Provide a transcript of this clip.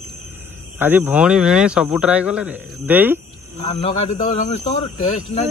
ଆଜି ଭଉଣୀ ଭିଣେଇ ସବୁ ଟ୍ରାଏ କଲେ ରେ ଦେଇ। କାନ କାଟିଦବ ସମସ୍ତଙ୍କର, ଟେଷ୍ଟ ନାହିଁ।